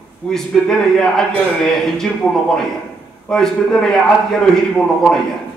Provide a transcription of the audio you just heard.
Wuu isbedelayaa, cad yar xinjir buu noqonayaa, waa isbedelayaa, cad yaroo hilib buu noqonayaa.